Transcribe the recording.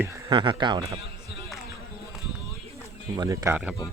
559 นะครับ บรรยากาศครับผม